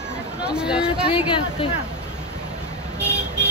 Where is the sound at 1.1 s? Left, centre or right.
Centre.